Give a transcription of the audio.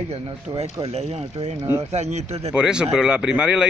Yo no tuve colegio, no tuve no, 2 añitos de Por eso, pero la primaria la